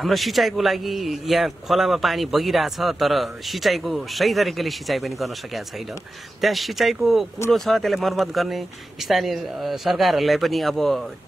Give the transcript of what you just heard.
हाम्रो सिँचाइको लागि यहाँ खोलामा पानी बगिरहेछ, तर सिँचाइको सही तरिकाले सिँचाइ पनि गर्न सकेका छैन। त्यहाँ सिँचाइको कुलो छ, त्यसलाई मर्मत गर्ने स्थानीय सरकारहरूलाई पनि अब।